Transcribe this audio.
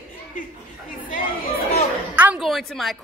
I'm going to my